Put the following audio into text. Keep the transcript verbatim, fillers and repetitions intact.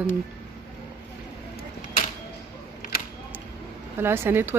Voilà, ça nettoie.